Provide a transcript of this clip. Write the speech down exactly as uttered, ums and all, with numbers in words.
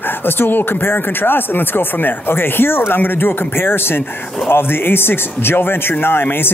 Let's do a little compare and contrast and let's go from there. Okay, here I'm gonna do a comparison of the ASICS Gel Venture nine, my ASICS.